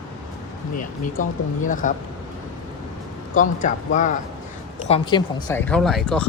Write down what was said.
เนี่ยมีกล้องตรงนี้นะครับ กล้องจับว่าความเข้มของแสงเท่าไหร่ก็